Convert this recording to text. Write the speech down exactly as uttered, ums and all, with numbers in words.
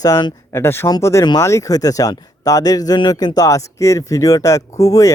চান, একটা সম্পদের মালিক হতে চান, তাদের জন্য কিন্তু আজকের ভিডিওটা খুবই।